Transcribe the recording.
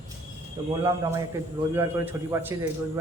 তো বললাম যে আমি একটা রবিবার করে ছুটি পাচ্ছি, যে রবিবার।